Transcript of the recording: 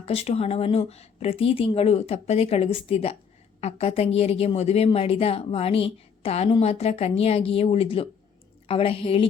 ಸಾಕಷ್ಟು ಹಣವನ್ನು ಪ್ರತಿ ತಿಂಗಳು ತಪ್ಪದೆ ಕಳುಹಿಸುತ್ತಿದ್ದ. ಅಕ್ಕ ತಂಗಿಯರಿಗೆ ಮದುವೆ ಮಾಡಿದ ವಾಣಿ ತಾನು ಮಾತ್ರ ಕನ್ಯೆಯಾಗಿಯೇ ಉಳಿದ್ಲು. ಅವಳ ಹೇಳಿಕೆ.